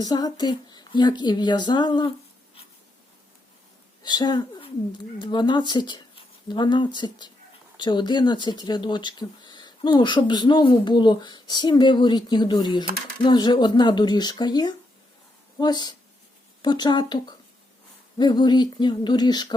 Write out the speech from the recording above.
В'язати, як і в'язала, ще 12 чи 11 рядочків. Ну, щоб знову було 7 виворітніх доріжок. У нас вже одна доріжка є. Ось початок, виворітня доріжка.